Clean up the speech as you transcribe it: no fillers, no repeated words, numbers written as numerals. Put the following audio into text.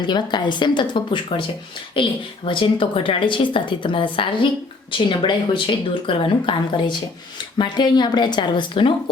કે એમાં કેલ્શિયમ તત્વ પુષ્કળ છે, એટલે વજન તો ઘટાડે છે, સાથે તમારા શારીરિક જે નબળાઈ હોય છે દૂર કરવાનું કામ કરે છે. માટે અહીંયા આપણે આ ચાર વસ્તુનો